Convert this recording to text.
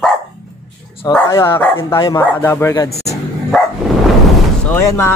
So tayo, aakyat din tayo mga kadabarkads. So ayan mga